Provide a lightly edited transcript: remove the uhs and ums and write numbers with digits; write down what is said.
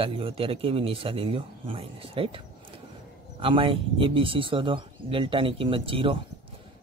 લ્યો, અત્યારે કેવી નિશાની લ્યો? Minus, right? આમાં એબીસી શોધો. ડેલ્ટાની કિંમત 0.